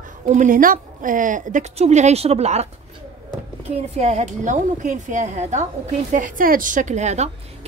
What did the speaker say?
ومن هنا داك الثوب اللي غيشرب العرق. كاين فيها هذا اللون وكاين فيها هذا وكاين فيها حتى هذا الشكل هذا.